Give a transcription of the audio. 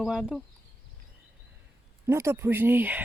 Ładu. No to później.